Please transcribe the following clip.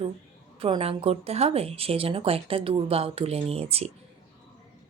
প্রণাম করতে হবে, সেই জন্য কয়েকটা দূর্বাও তুলে নিয়েছি।